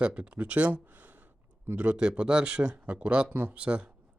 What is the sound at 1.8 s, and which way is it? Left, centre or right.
Speech, right.